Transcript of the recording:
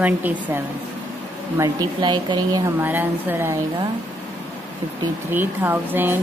27। Multiply करेंगे, हमारा answer आएगा 53,000।